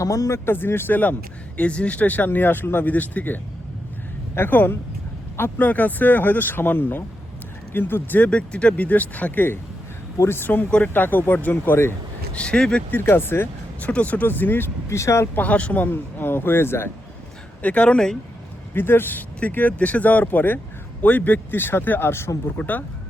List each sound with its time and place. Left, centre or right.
0.0 s speech: left
0.5 s speech: left
1.5 s speech: left
8.2 s speech: centre; by 11.9 s left
12.3 s speech: centre
12.9 s speech: left
13.8 s speech: left
14.8 s speech: left
15.4 s speech: left
15.9 s speech: left
17.6 s speech: left
18.7 s speech: left
22.4 s speech: left